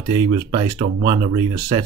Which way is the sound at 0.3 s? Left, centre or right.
Centre.